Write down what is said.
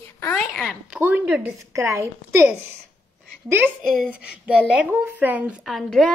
I am going to describe this. This is the Lego Friends Andrea.